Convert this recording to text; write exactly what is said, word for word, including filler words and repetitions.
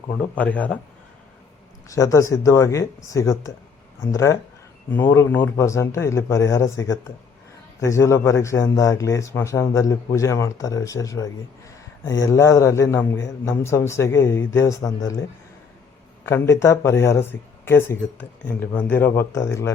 ಕೊಂಡು ಪರಿಹಾರ ಶತಸಿದ್ಧವಾಗಿ ಸಿಗುತ್ತೆ. ಅಂದರೆ ನೂರಕ್ಕೆ ನೂರು ಪರ್ಸೆಂಟ್ ಇಲ್ಲಿ ಪರಿಹಾರ ಸಿಗುತ್ತೆ. ತ್ರಿಶೂಲ ಪರೀಕ್ಷೆಯಿಂದ ಆಗಲಿ, ಸ್ಮಶಾನದಲ್ಲಿ ಪೂಜೆ ಮಾಡ್ತಾರೆ ವಿಶೇಷವಾಗಿ, ಎಲ್ಲದರಲ್ಲಿ ನಮಗೆ ನಮ್ಮ ಸಂಸ್ಥೆಗೆ ಈ ದೇವಸ್ಥಾನದಲ್ಲಿ ಖಂಡಿತ ಪರಿಹಾರ ಸಿಕ್ಕೇ ಸಿಗುತ್ತೆ. ಇಲ್ಲಿ ಬಂದಿರೋ ಭಕ್ತಾದಿಗಳಲ್ಲಿ.